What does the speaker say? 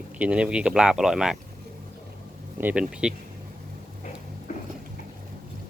กินอันนี้กินกับลาบอร่อยมาก นี่เป็นพริก